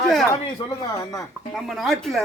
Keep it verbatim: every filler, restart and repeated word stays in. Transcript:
சாமி சொல்லுங்க அண்ணா. நம்ம நாட்டுல.